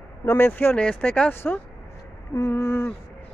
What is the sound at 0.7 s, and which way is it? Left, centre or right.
Speech, centre.